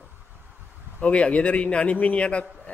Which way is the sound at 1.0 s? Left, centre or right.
Left.